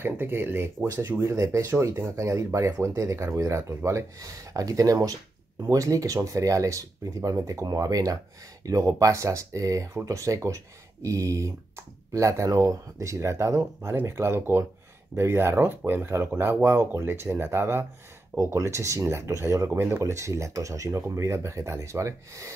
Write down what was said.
Gente que le cueste subir de peso y tenga que añadir varias fuentes de carbohidratos, ¿vale? Aquí tenemos muesli, que son cereales principalmente como avena, y luego pasas, frutos secos y plátano deshidratado, ¿vale? Mezclado con bebida de arroz, puede mezclarlo con agua o con leche enlatada o con leche sin lactosa. Yo recomiendo con leche sin lactosa o si no con bebidas vegetales, ¿vale?